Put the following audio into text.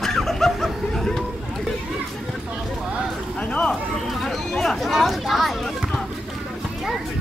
I know.